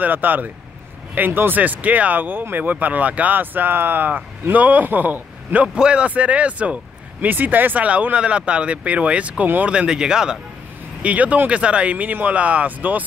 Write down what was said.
De la tarde. Entonces, ¿qué hago? ¿Me voy para la casa? No, no puedo hacer eso. Mi cita es a la 1 de la tarde, pero es con orden de llegada. Y yo tengo que estar ahí mínimo a las 2.